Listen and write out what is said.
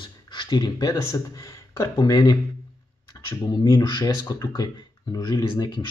54, kar pomeni, če bomo minus šestko tukaj množili z nekim